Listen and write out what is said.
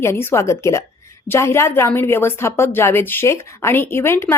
यांनी स्वागत केलं. जाहिरात ग्रामीण व्यवस्थापक जावेद शेख आणि इव्हेंट.